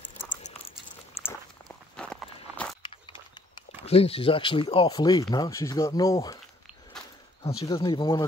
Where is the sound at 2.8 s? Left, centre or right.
Centre.